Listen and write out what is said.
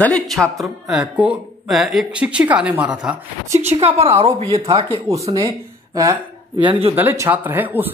दलित छात्र को एक शिक्षिका ने मारा था। शिक्षिका पर आरोप ये था कि उसने यानी जो दलित छात्र है।